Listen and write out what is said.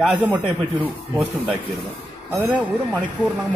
രാജമുട്ടയെ പറ്റി ഒരു പോസ്റ്റ് ഉണ്ടാക്കിയിരുന്നു. അതിന് ഒരു മണിക്കൂറിനകം.